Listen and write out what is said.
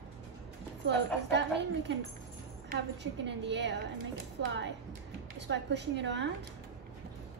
Float, does that mean we can have a chicken in the air and make it fly just by pushing it around?